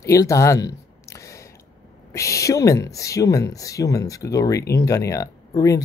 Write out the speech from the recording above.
일단 humans, humans, humans 그거 우리 인간이야. 우리.